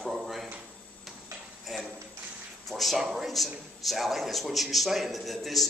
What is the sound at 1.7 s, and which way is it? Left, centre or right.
A man's voice, centre.